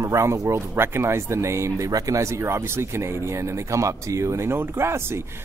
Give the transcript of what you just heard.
Around the world recognize the name. They recognize that you're obviously Canadian, and they come up to you and they know Degrassi.